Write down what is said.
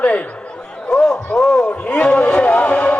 ಓಹೋ, ಹೀಗೆ ವಿಷಯ.